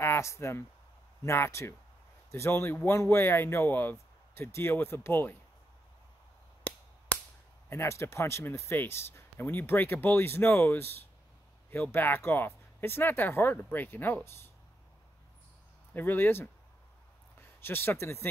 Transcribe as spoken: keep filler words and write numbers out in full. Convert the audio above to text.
Ask them not to. There's only one way I know of to deal with a bully, and that's to punch him in the face. And when you break a bully's nose, he'll back off. It's not that hard to break a nose. It really isn't. It's just something to think.